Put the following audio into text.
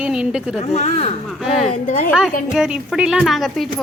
நின்றுக்கிறது. இந்த வேலை. இங்க இப்படிலாம் நாங்கள் தூக்கிட்டு.